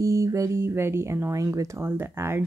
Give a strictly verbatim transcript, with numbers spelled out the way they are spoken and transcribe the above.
Very, very annoying with all the ads.